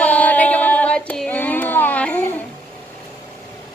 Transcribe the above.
Thank you for watching.